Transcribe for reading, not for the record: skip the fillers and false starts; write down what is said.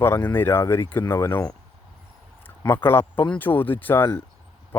പറഞ്ഞ് നിരാകരിക്കുന്നവനോ, മക്കളപ്പം ചോദിച്ചാൽ.